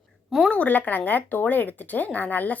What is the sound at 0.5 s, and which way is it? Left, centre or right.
A woman's voice, left.